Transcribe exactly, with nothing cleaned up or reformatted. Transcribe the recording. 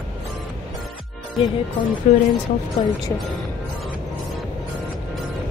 ये है confluence of culture.